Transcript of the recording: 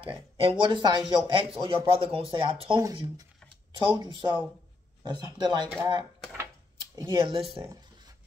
And water signs, your ex or your brother gonna say, I told you so, or something like that. Yeah, listen.